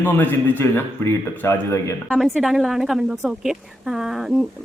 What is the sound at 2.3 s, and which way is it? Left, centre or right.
A woman's voice, centre.